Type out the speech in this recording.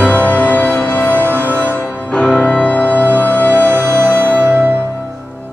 (no speech)